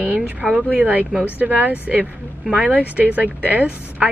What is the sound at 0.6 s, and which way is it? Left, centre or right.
A woman's voice, right.